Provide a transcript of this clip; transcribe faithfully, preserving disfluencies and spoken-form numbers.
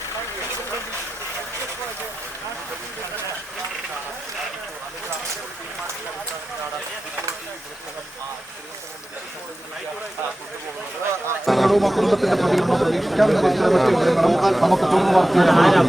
കുടുംബത്തിന്റെ പ്രതികരണം പ്രതീക്ഷിക്കാം. മറ്റു വിവരങ്ങളും നമുക്ക് തുടർന്ന് വാർത്തയിൽ.